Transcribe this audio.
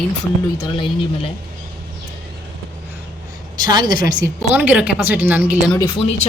Full ಈ ಥರ lining ಮೇಲೆ ಚೆನ್ನಾಗಿದೆ ಫ್ರೆಂಡ್ಸ್. ಈ ಫೋನ್ಗಿರೋ ಕೆಪಾಸಿಟಿ ನನಗಿಲ್ಲ ನೋಡಿ. ಫೋನ್ ಈಚೆ.